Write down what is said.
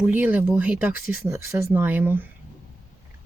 Боліли, бо і так всі все знаємо.